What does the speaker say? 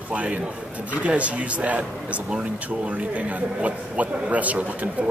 Play, and did you guys use that as a learning tool or anything on what refs are looking for?